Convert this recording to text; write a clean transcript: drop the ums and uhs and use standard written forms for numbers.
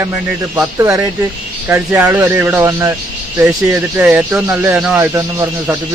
വേണ്ടിയിട്ട് 10 വെറൈറ്റി കഴിച്ച ആൾ വരെ ഇവിടെ വന്ന് ടേസ്റ്റ് ചെയ്തിട്ട് ഏറ്റവും നല്ല ഇനമായിട്ടെന്ന് പറഞ്ഞ് സർട്ടിഫിക്കറ്റ്.